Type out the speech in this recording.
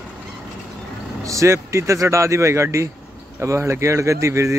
Safety तो चढ़ा दी भाई गाड़ी, अब हल्के हल्के धीरे।